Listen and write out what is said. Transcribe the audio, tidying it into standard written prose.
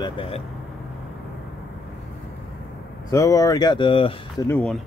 That bad. So I already got the new one.